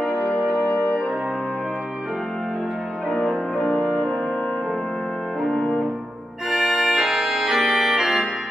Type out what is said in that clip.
(no speech)